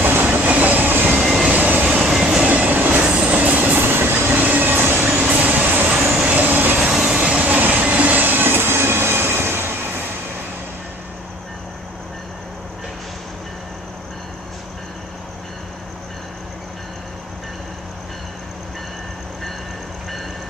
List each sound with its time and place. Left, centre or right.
0.0 s train: right
1.2 s vehicle: centre
1.5 s vehicle: right
1.9 s train: centre
2.4 s train: right
3.1 s train: right
4.3 s train: right
5.0 s vehicle: right
6.1 s train: right
6.8 s train: right